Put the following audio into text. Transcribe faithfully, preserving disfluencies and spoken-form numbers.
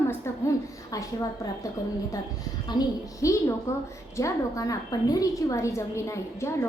मस्तक होऊन आशीर्वाद प्राप्त करून घेतात. आणि ही लोक, ज्या लोकांना पंढरीची वारी जमली नाही, ज्या लोक.